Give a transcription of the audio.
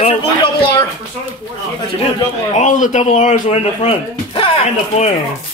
Blue double R. All the double R's were in the front and the foil.